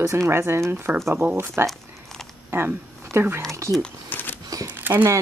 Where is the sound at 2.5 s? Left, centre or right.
Right.